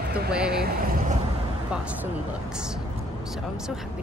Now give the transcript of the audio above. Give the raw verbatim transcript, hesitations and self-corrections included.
The way Boston looks. So I'm so happy.